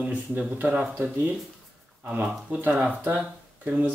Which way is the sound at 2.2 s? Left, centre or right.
Right.